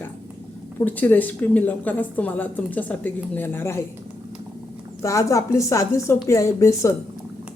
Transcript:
पुढची रेसिपी मी लवकरच तुम्हाला तुमच्यासाठी घेऊन येणार आहे. तर आज आपली साधी सोपी आहे बेसन.